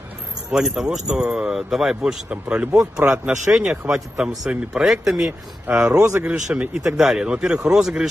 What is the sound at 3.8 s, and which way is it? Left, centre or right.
Speech, centre.